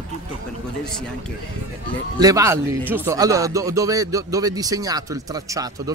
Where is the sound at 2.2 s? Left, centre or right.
Centre.